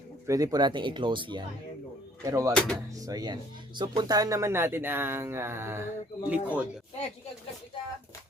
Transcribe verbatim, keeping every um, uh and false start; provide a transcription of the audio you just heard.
Pwede po natin i-close yan. Pero wag na. So, ayan. So, puntahan naman natin ang ah, likod.